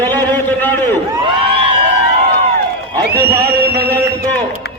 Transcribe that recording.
గెలవబోతున్నాడు. అతి భారీ మెజారిటీతో.